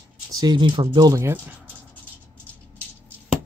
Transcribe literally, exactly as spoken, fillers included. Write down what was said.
It saves me from building it.